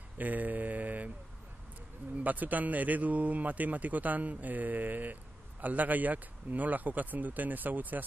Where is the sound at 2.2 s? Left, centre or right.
Right.